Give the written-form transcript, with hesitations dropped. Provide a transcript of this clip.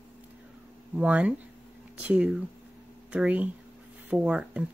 1, 2, 3, 4, and